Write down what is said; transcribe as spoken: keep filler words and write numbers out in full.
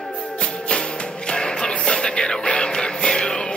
Close up to get a real good view.